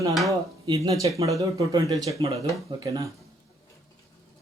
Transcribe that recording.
ನಾನು ಇದನ್ನ ಚೆಕ್ ಮಾಡೋದು 220 ಚೆಕ್ ಮಾಡೋದು, ಓಕೆನಾ?